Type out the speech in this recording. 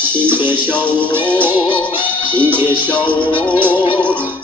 请别笑我，请别笑我。